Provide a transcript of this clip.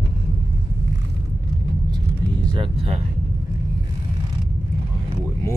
Xử lý rác thải, bụi mù.